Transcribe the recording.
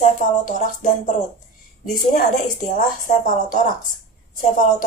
Cephalothorax dan perut. Di sini ada istilah cephalothorax.